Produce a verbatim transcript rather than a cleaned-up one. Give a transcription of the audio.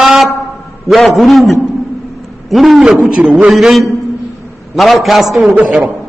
Waa quluwi, quluwiga ku jira weynayn nalalkaas in lagu xiro.